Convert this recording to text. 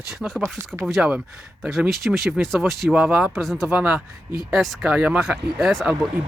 No chyba wszystko powiedziałem. Także mieścimy się w miejscowości Iława, prezentowana ISK Yamaha IS albo.